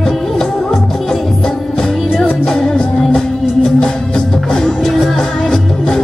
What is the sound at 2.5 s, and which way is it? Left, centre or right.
Music, centre.